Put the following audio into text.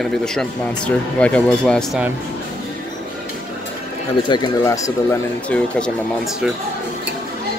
Gonna be the shrimp monster like I was last time. I'll be taking the last of the lemon too because I'm a monster.